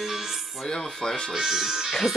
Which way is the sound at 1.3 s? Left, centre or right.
Centre.